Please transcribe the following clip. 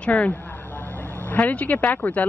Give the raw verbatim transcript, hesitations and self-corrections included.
Turn. How did you get backwards? I